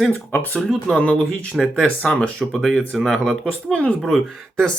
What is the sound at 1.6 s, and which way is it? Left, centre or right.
Speech, centre.